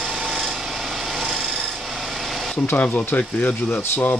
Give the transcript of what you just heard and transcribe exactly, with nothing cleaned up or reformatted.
Sometimes I'll take the edge of that saw